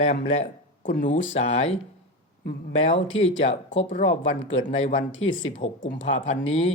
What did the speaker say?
มและคุณหนูสาย แบ๊วที่จะครบรอบวันเกิดในวันที่ 16 กุมภาพันธ์นี้